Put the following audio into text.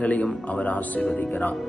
அவர் ஆசீர்வதிக்கிறார்.